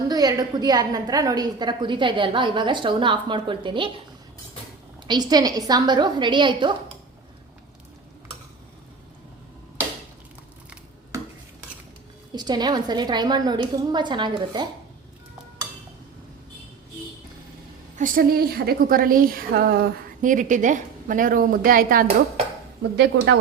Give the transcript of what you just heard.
ಒಂದು ಎರಡು ಕುದಿ ಆದ ನಂತರ ನೋಡಿ, ಈ ಥರ ಕುದೀತಾ ಇದೆ ಅಲ್ವಾ? ಇವಾಗ ಸ್ಟವ್ನ ಆಫ್ ಮಾಡ್ಕೊಳ್ತೀನಿ. ಇಷ್ಟೇನೆ, ಈ ಸಾಂಬಾರು ರೆಡಿ ಆಯಿತು. ಇಷ್ಟೇನೆ, ಒಂದ್ಸಲ ಟ್ರೈ ಮಾಡಿ ನೋಡಿ, ತುಂಬ ಚೆನ್ನಾಗಿರುತ್ತೆ. ಅಷ್ಟರಲ್ಲಿ ಅದೇ ಕುಕ್ಕರಲ್ಲಿ ನೀರಿಟ್ಟಿದ್ದೆ. ಮನೆಯವರು ಮುದ್ದೆ ಆಯ್ತಾ ಅಂದರು. ಮುದ್ದೆ ಕೂಟ.